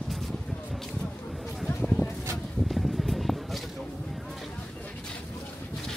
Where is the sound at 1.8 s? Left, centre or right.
Centre.